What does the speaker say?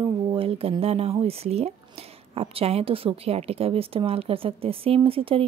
वो ऑयल गंदा ना हो इसलिए। आप चाहें तो सूखे आटे का भी इस्तेमाल कर सकते हैं। सेम इसी तरीके।